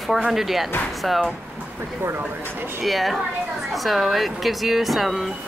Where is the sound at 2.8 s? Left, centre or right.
Centre.